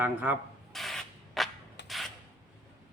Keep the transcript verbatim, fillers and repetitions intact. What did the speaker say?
างครับ